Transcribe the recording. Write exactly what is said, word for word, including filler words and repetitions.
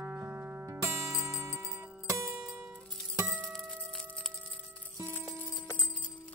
(no speech)